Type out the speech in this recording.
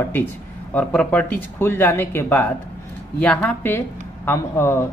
और प्रॉपर्टीज खुल जाने के बाद यहाँ पे हम